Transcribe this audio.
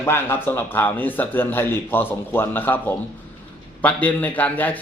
บ้างครับสำหรับข่าวนี้สะเทือนไทยลีกพอสมควรนะครับผม ประเด็นในการย้าย